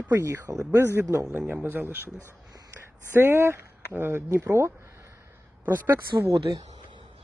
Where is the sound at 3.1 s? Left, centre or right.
Right.